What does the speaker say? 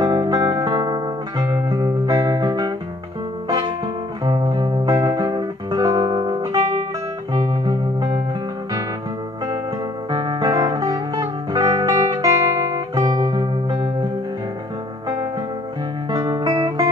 (no speech)